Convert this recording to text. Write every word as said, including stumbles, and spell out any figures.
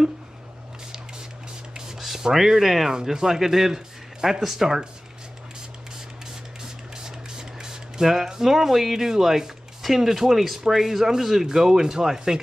Spray her down, just like I did at the start. Now, normally you do like ten to twenty sprays. I'm just gonna go until I think